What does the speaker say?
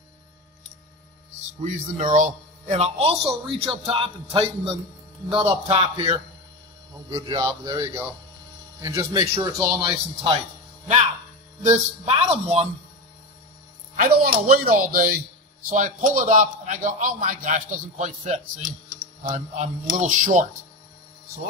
Squeeze the knurl. And I'll also reach up top and tighten the nut up top here. Oh, good job. There you go. And just make sure it's all nice and tight. Now, this bottom one, I don't want to wait all day, so I pull it up and I go, oh my gosh, doesn't quite fit. See, I'm a little short. So